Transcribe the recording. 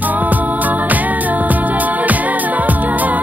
On and on and on.